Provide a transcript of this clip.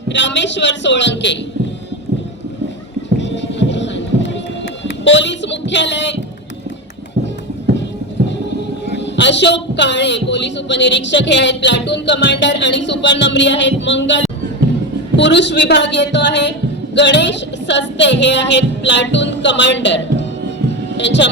Rameshwar Solanke. Police मुख्यालय, अशोक काळे police उपनिरीक्षक हे आहेत प्लाटून कमांडर आणि सुपर नंबरी आहेत मंगल. पुरुष विभाग येतो आहे, गणेश सस्ते हे आहेत प्लाटून कमांडर. त्यांच्या.